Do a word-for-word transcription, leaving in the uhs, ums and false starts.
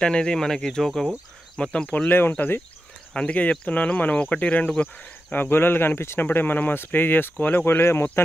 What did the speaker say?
అనేది మనకి జోకవు, మొత్తం పొల్లే ఉంటుంది. అందుకే చెప్తున్నాను, మనం ఒకటి రెండు గొల్లలు కనిపించినప్పుడే మనం స్ప్రే చేసుకోవాలి. ఒకవేళ మొత్తం.